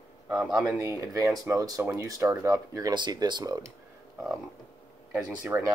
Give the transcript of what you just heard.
I'm in the advanced mode, so when you start it up, you're going to see this mode. As you can see right now,